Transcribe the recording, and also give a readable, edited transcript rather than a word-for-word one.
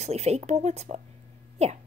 Fake bullets, but yeah.